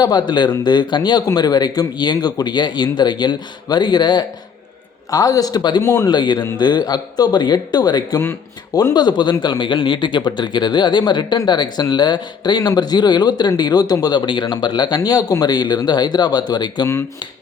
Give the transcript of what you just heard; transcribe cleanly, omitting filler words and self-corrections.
ஹைதராபாத்திலிருந்து கன்னியாகுமரி வரைக்கும் இயங்கக்கூடிய இந்த ரயில் வருகிற ஆகஸ்ட் 13 இருந்து அக்டோபர் 8 வரைக்கும் 9 புதன்கிழமைகள் நீட்டிக்கப்பட்டிருக்கிறது. அதே மாதிரி ரிட்டர்ன் டைரக்ஷனில் ட்ரெயின் நம்பர் 07229 அப்படிங்கிற நம்பரில் கன்னியாகுமரியிலிருந்து ஹைதராபாத் வரைக்கும்.